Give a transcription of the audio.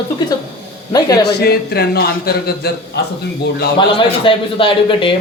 चुकीचं नाही करायला पाहिजे. 193 अंतर्गत जर असं तुम्ही बोर्ड लावला मला माहिती साहेब, मी सुद्धा ॲडव्होकेट आहे.